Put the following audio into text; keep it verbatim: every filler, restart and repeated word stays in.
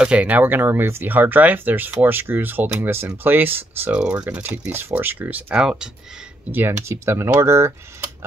Okay, now we're gonna remove the hard drive. There's four screws holding this in place, so we're gonna take these four screws out. Again, keep them in order.